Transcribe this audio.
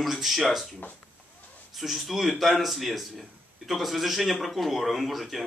Может, к счастью, существует тайна следствия. И только с разрешения прокурора вы можете.